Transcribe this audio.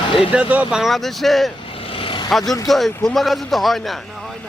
এটা তো বাংলাদেশে খাজুর তো, খুরমা খাজুর তো হয় না।